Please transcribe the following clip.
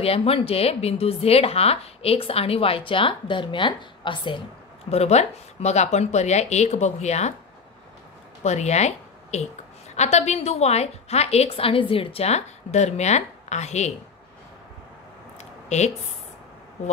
पर्याय म्हणजे बिंदू झेड हा एक्स आणि वायच्या दरम्यान असेल, बरोबर. मग आपण पर्याय 1 बघूया. पर्याय 1, आता बिंदू वाय हा एक्स आणि झेडच्या दरम्यान आहे. एक्स.